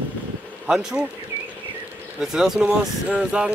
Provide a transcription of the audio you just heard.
Handschuh? Willst du dazu noch was sagen?